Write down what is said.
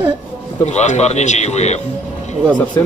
С вас, парни, чаевые. Ладно, всем.